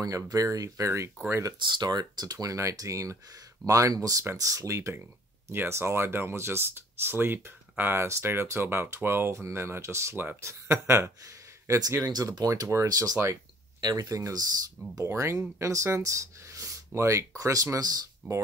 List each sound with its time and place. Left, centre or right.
0.0 s speech: right
1.7 s speech: right
2.3 s speech: right
4.2 s speech: right
12.0 s speech: right
12.4 s speech: right
13.7 s speech: right